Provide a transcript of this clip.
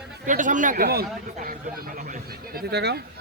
পেটের সামনে। এদিকে তাকাও।